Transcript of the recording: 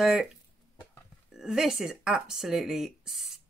So this is absolutely